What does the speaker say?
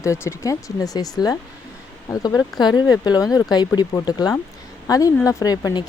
வச்சுருக்கேன் சின்ன சைஸில். அதுக்கப்புறம் கருவேப்பிலை வந்து ஒரு கைப்பிடி போட்டுக்கலாம். அதையும் நல்லா ஃப்ரை பண்ணிக்கலாம்.